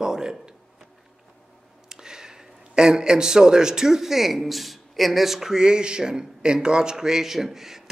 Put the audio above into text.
About it. And so there's two things in this creation, in God's creation,